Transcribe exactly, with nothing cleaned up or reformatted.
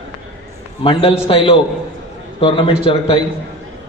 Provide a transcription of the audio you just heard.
మండల్ స్థాయిలో టోర్నమెంట్స్ జరుగుతాయి.